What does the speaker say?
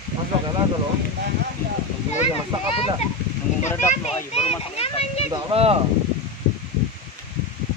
Masak ya lah kalau. Masak apa dah? Nunggu meredap lo ayo baru masak ikan. Enggak lah.